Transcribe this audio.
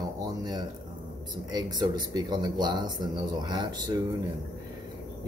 On the some eggs, so to speak, on the glass, then those will hatch soon, and